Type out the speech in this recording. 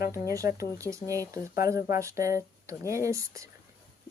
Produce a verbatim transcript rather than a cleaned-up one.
Naprawdę nie żartujcie z niej, to jest bardzo ważne. To nie jest.